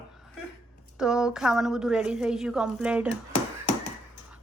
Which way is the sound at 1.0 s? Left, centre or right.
Centre.